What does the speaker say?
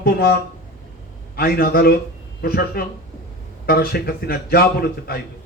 কম্পমান আইন আদালত, প্রশাসন, তারা শেখ হাসিনা যা বলেছে তাই হয়েছে।